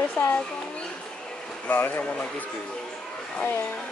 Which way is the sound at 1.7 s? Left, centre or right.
Left.